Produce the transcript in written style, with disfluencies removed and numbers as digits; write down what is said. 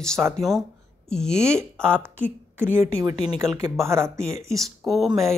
साथियों, ये आपकी क्रिएटिविटी निकल के बाहर आती है। इसको मैं।